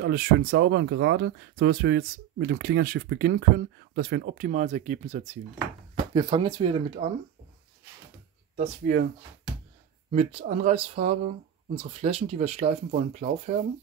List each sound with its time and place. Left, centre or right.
0.0 s speech: right
8.5 s speech: right
10.1 s speech: right